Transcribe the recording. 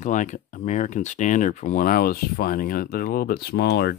Like American Standard from what I was finding. They're a little bit smaller.